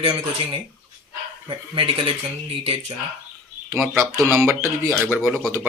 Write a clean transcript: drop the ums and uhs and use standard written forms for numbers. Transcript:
আমি কোচিং নিই মেডিকেলের জন্য, নিটের জন্য। তোমার প্রাপ্ত নাম্বারটা যদি আরেকবার বলো, কত?